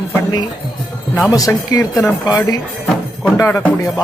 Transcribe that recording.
பண்ணி நாம சங்கீர்த்தனம் பாடி கொண்டாடக்கூடிய.